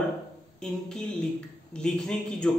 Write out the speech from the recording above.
इनकी लिखने की जो